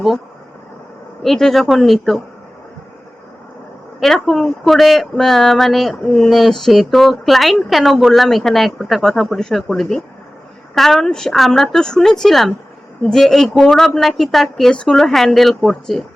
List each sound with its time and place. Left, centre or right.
1.2 s speech: centre
4.0 s speech: centre